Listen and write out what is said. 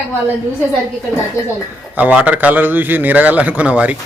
వాళ్ళని చూసేసరికి, ఇక్కడికి వచ్చేసరికి. ఆ వాటర్ కలర్ చూసి నీరగాలనుకున్న వారి.